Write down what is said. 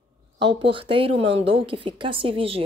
Ao porteiro mandou que ficasse vigiando.